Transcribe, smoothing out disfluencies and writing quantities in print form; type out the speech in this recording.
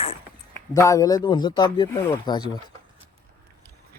दहाव्याला म्हणलं ताप देत नाही वाटतं अजिबात.